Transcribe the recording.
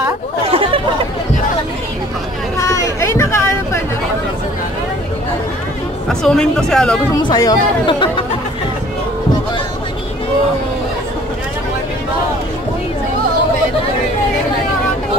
Hi! Ay, nakaano pala. Assuming to si Alo, gusto mo sa'yo.